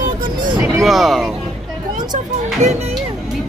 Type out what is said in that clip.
वाह, कौन सा फाउंटेन है ये?